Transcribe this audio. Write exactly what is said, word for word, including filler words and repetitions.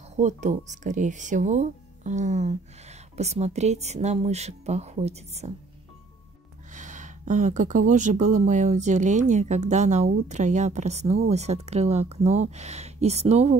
Охоту, скорее всего, посмотреть на мышек, поохотиться. Каково же было мое удивление, когда на утро я проснулась, открыла окно и снова